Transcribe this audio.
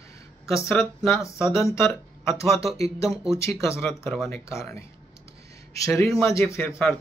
કસરતના સદંતર અથવા તો એકદમ ઓછી કસરત કરવાને કારણે શરીરમાં જે ફેરફાર.